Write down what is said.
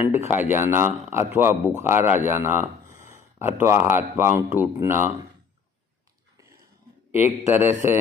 ठंड खा जाना अथवा बुखार आ जाना अथवा हाथ पांव टूटना, एक तरह से।